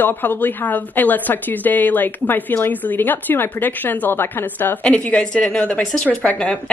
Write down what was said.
So I'll probably have a Let's Talk Tuesday, like my feelings leading up to, my predictions, all that kind of stuff. And if you guys didn't know that my sister was pregnant,